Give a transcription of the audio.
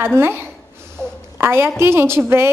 Né? Aí aqui, gente, veio.